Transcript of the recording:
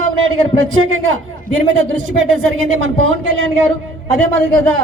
నాయుడు గారు ప్రత్యేకంగా దీని మీద దృష్టి పెట్టడం జరిగింది. మన పవన్ కళ్యాణ్ గారు అదే మాదిరిగా.